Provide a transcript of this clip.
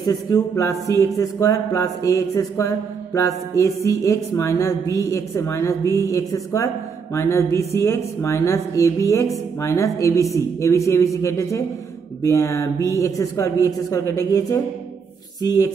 X cube plus c x square plus a x square plus a c x minus b x minus b x square minus b c x minus a b x minus a b c। A b c, a b c কেটেছে, b x square, b x square কেটে গিয়েছে, C x.